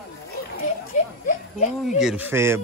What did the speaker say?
Ooh, you getting fed.